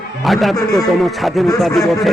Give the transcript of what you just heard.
78তম স্বাধীনতা দিবসে।